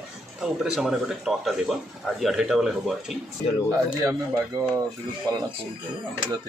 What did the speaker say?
ତା ଉପରେ ସେମାନେ ଗୋଟେ ଟକ୍ଟା ଦେବ। ଆଜି 2:30 ବେଳେ ହେବ ଆକ୍ଚୁଆଲି। ଆଜି ଆମେ ବାଘ ଦିବସ ପାଳନ କରୁଛୁ ଆନ୍ତର୍ଜାତିକ।